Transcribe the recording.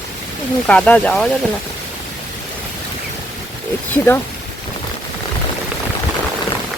এখন কাদা, যাওয়া যাবে না। দেখি দাও।